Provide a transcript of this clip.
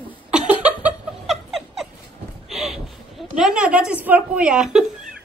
No, that is for Kuya.